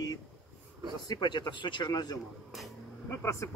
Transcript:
И засыпать это все черноземом. Мы просыпаем.